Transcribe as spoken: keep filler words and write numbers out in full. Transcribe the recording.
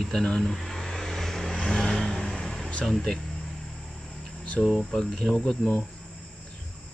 Ng ano, ng Soundtech. So pag hinugot mo.